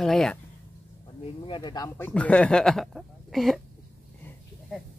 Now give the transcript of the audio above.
อะไรอ่ะ มันมีเมื่อจะดำปิ๊ดเลย